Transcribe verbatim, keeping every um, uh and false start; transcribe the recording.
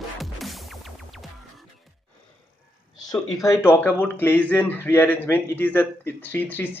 So if I talk about Claisen rearrangement, it is a three three.